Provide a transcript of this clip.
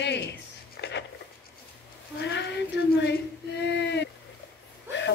Face? What happened to my face?